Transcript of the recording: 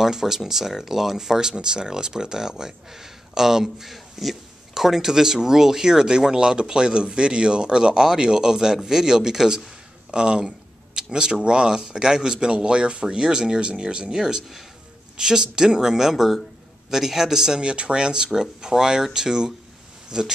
Enforcement Center, let's put it that way. According to this rule here, they weren't allowed to play the video or the audio of that video because Mr. Roth, a guy who's been a lawyer for years and years and years and years, just didn't remember that he had to send me a transcript prior to the